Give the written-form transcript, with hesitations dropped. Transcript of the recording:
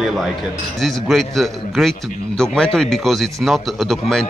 Like it. This is a great, great documentary because it's not a documentary.